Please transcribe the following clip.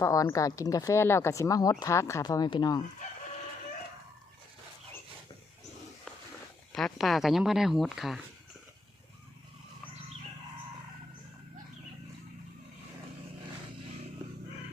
ป้าออนก็กินกาแฟแล้วก็สิมาหดผักค่ะพ่อแม่พี่น้อง ผักป้าก็ยังบ่ได้หดค่ะ